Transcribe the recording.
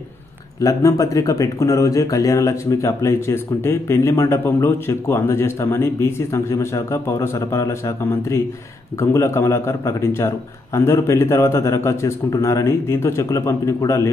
లగ్నం పత్రిక పెట్టుకున్న రోజే కళ్యాణ లక్ష్మికి అప్లై చేసుకుంటే పెళ్లి మండపంలో చెక్కు అందజేస్తామని బీసీ సంక్షేమ శాఖ, పౌర సరఫరాల శాఖ మంత్రి గంగుల కమలాకర్ ప్రకటించారు. అందరూ పెళ్లి తర్వాత దరఖాస్తు చేసుకుంటున్నారని, దీంతో చెక్కుల పంపిణీ కూడా.